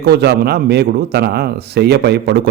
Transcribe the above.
వేకువజామున మేఘుడు తన శయ్యపై పడుకొని.